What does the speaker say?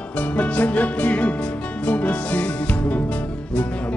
Pachañaki munasitu.